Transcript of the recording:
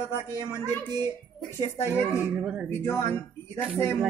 था कि ये मंदिर की विशेषता ये थी कि जो इधर से।